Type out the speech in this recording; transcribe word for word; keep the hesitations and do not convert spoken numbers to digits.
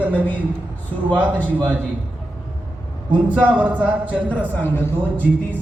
नवी सुरुवात शिवाजी. उंचावरचा चंद्र सांगतो जिती.